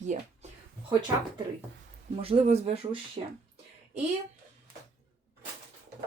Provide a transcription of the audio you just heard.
Є. Хоча б три. Можливо, зв'яжу ще. І